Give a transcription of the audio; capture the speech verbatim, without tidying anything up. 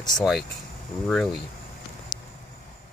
It's like, really.